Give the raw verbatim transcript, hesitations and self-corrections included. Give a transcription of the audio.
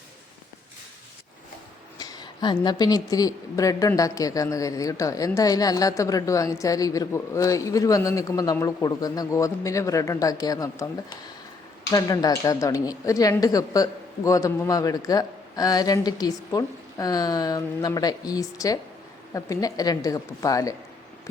ആ എന്നാൽ പിന്നെ ഇത്തിരി ബ്രെഡ് ഉണ്ടാക്കിയേക്കാമെന്ന് കരുതി കേട്ടോ. എന്തായാലും അല്ലാത്ത ബ്രെഡ് വാങ്ങിച്ചാൽ ഇവർ ഇവർ വന്ന് നിൽക്കുമ്പോൾ നമ്മൾ കൊടുക്കുന്ന ഗോതമ്പിന്റെ ബ്രെഡ് ഉണ്ടാക്കിയാന്ന് ഓർത്തോണ്ട് ബ്രെഡ് ഉണ്ടാക്കാൻ തുടങ്ങി. ഒരു രണ്ട് കപ്പ് ഗോതമ്പ് മാവ് എടുക്കുക, രണ്ട് ടീസ്പൂൺ നമ്മുടെ ഈസ്റ്റ്, പിന്നെ രണ്ട് കപ്പ് പാൽ.